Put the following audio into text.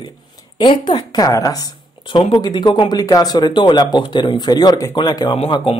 Estas caras son un poquitico complicadas, sobre todo la posteroinferior, que es con la que vamos a